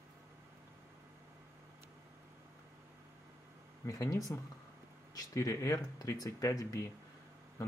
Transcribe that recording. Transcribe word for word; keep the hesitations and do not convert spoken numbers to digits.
Механизм четыре эр тридцать пять би.